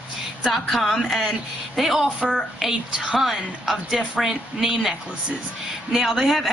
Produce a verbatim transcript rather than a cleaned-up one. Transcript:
Dot com, and they offer a ton of different name necklaces. Now they have